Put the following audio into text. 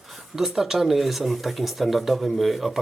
Dostarczany jest on w takim standardowym